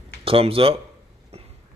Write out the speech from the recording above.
Comes up.